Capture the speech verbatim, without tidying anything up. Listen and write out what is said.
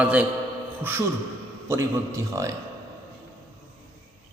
খুশুর পরিপন্থী হয়।